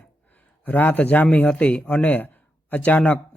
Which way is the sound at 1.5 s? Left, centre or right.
Left.